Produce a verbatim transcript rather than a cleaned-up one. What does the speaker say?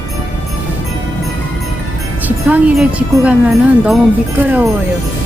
지팡이를 짚고 가면은 너무 미끄러워요.